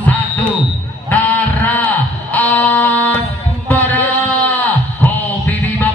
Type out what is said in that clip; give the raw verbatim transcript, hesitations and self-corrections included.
Satu Nara Asmara. Kopi.